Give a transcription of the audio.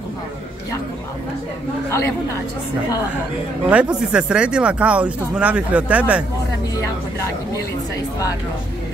Jako malo. Ali evo nađe se, hvala Bogu. Lepo si se sredila kao i što smo navikli od tebe. Mora mi je jako dragi Milica i stvarno.